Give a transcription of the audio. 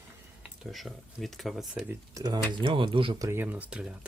Той, що від КВЦ, з нього дуже приємно стріляти.